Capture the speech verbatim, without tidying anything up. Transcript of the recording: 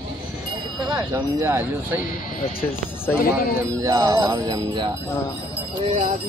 जम जा जो सही है। अच्छे सही है। जम जा हमारे जम जा। हाँ।